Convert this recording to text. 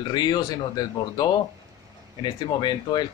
El río se nos desbordó. En este momento el